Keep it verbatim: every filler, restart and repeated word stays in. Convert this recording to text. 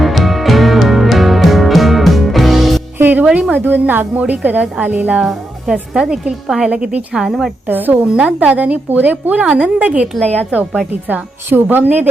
हिरवळीमधून नागमोडी करत आलेला रस्ता देखील पाहायला किती छान वाटतं. सोमनाथ दादानी पुरेपूर आनंद घेतला या चौपाटीचा. शुभमने.